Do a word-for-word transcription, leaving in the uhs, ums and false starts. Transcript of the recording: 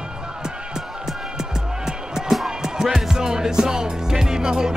Red zone is on, can't even hold.